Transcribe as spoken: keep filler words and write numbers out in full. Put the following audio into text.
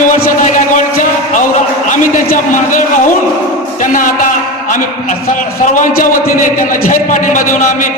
वर्षाताई गायकवाडच्या और आम्ही त्यांच्या मागे राहून त्यांना आता आम्ही सर्- सर्वांच्या वतीने त्यांना जाहीर पाठिंबा देऊन आम्ही.